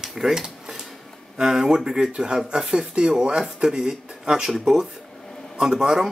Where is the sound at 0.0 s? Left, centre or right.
Centre.